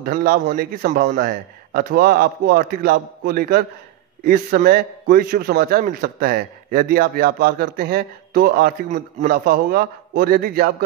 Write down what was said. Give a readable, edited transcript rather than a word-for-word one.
धन लाभ होने की संभावना है अथवा आपको आर्थिक लाभ को लेकर इस समय कोई शुभ समाचार मिल सकता है। यदि आप व्यापार करते हैं तो आर्थिक मुनाफा होगा और यदि जॉब।